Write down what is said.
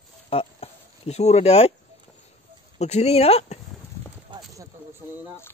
Ah, lisura di ay. Magsinina. Sa pag-sinina.